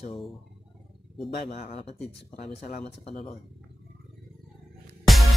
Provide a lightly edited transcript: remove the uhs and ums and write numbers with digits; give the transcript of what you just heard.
So, goodbye mga kalapatids. Maraming salamat sa panonood.